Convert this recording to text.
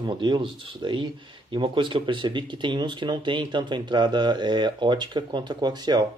Modelos disso daí, e uma coisa que eu percebi é que tem uns que não tem tanto a entrada ótica quanto a coaxial.